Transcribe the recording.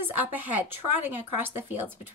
Up ahead, trotting across the fields between.